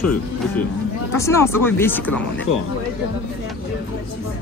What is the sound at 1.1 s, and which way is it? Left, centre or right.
Speech, centre.